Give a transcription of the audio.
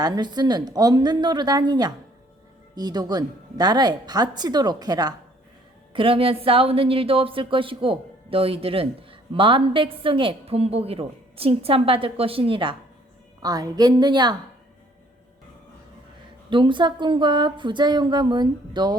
않을 수는 없는 노릇 아니냐. 이 독은 나라에 바치도록 해라. 그러면 싸우는 일도 없을 것이고 너희들은 만백성의 본보기로 칭찬받을 것이니라. 알겠느냐? 농사꾼과 부자 영감은